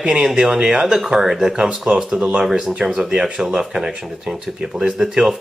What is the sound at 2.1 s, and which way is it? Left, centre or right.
Speech, right.